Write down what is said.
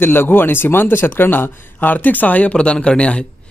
लघु आणि सीमांत शेतकऱ्यांना आर्थिक सहाय्य प्रदान करणे आहे.